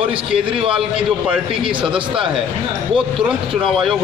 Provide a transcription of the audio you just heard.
और इस केजरीवाल की जो पार्टी की सदस्यता है वो तुरंत चुनाव आयोग।